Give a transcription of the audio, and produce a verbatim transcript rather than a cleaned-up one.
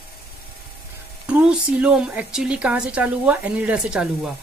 True coelom actually कहाँ से चालू हुआ? एनिलिडा से चालू हुआ।